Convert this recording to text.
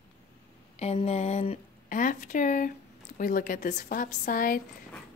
And then after we look at this flap side,